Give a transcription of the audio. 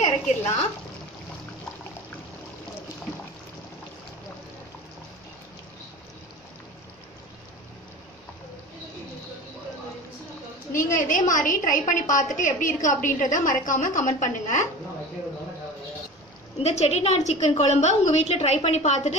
இறக்கிடலாம். நீங்க இதே மாதிரி ட்ரை பண்ணி பார்த்துட்டு எப்படி இருக்கு அப்படின்றத மறக்காம கமெண்ட் பண்ணுங்க. இந்த செட்டிநாடு சிக்கன் குழம்பை உங்க வீட்டில் ட்ரை பண்ணி பார்த்துட்டு